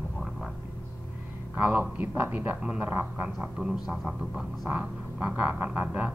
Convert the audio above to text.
Menghormati. Kalau kita tidak menerapkan satu nusa satu bangsa, maka akan ada